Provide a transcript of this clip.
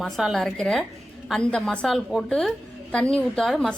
மசாலா அரைக்கிற அந்த மசால் போட்டு தண்ணி ஊற்றாத.